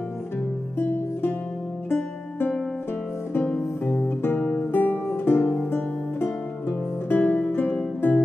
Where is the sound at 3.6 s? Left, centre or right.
Left.